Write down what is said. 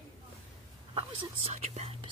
I was in such a bad position.